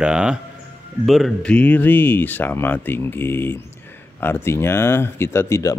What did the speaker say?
Berdiri sama tinggi. Artinya kita tidak